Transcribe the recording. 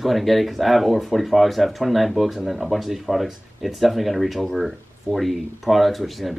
Go ahead and get it because I have over 40 products. I have 29 books and then a bunch of these products. It's definitely going to reach over 40 products, which is going to be